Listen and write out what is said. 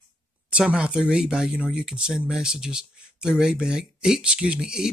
Somehow through eBay, you know, you can send messages through eBay,